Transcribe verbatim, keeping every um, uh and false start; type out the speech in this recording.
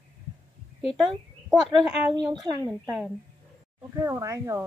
និយាយទៅគាត់រើសអើងខ្ញុំខ្លាំងមែនតើ។ OK អូនឯង។